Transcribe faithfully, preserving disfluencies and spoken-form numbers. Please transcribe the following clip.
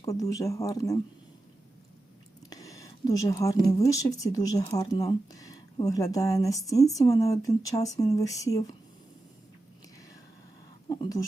Дуже гарне. Дуже гарні вишивці, дуже гарно виглядає на стінці. У мене один час він висів. Дуже.